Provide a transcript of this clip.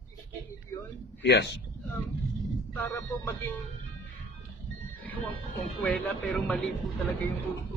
50 million? Yes. Para po maging, ewan ko kung kwela, pero mali po talaga yung.